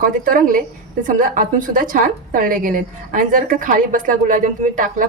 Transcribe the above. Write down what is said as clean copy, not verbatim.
ते तरंगले तर समजा आतूनसुद्धा छान तळले गेलेत. आणि जर का खाली बसला गुलाबजाम तुम्ही टाकला.